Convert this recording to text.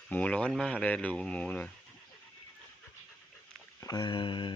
หมูร้อนมากเลยดูหมูหน่อย